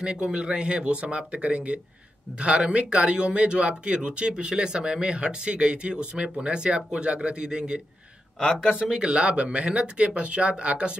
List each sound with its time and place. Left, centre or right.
0.0 s speech: centre
8.8 s speech: centre